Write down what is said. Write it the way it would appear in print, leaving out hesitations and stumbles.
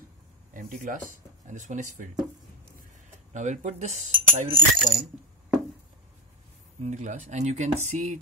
Empty glass, and this one is filled. Now we'll put this 5 rupees coin in the glass and you can see.